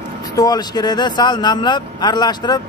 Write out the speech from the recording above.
Tutib olish kerakda, sal namlab, aralashtirib.